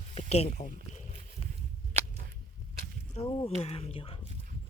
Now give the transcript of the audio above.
ไปแกงอ่อม โอ้ งามอยู่